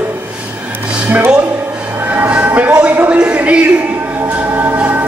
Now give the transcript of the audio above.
Me voy, no me dejen ir.